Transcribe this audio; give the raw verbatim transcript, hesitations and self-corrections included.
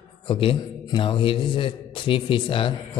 Okay, now here is a three fish are.